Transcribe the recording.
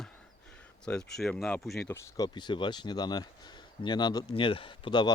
Co jest przyjemne, a później to wszystko opisywać, nie podawane.